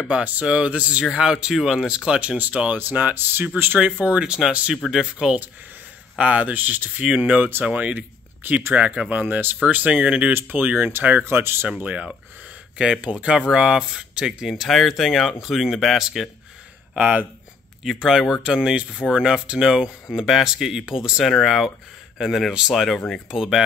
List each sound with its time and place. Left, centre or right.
0.1 s speech: right
3.8 s speech: right
11.7 s speech: centre
14.5 s speech: centre
16.9 s speech: right
17.8 s speech: centre
21.2 s speech: centre
23.3 s speech: centre